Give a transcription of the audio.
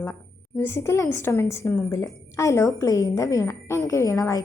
Musical ഇൻസ്ട്രുമെൻറ്റ്സിന് മുമ്പിൽ. I love playing the veena. എനിക്ക് വീണ വായിക്കാൻ.